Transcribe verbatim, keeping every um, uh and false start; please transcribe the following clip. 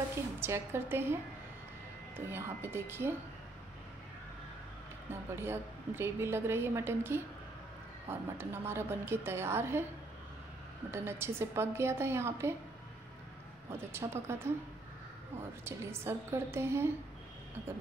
कि हम चेक करते हैं। तो यहाँ पे देखिए कितना बढ़िया ग्रेवी लग रही है मटन की, और मटन हमारा बनके तैयार है। मटन अच्छे से पक गया था, यहाँ पे बहुत अच्छा पका था। और चलिए सर्व करते हैं। अगर।